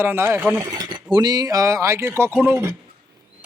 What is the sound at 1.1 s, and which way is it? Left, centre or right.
Speech, right.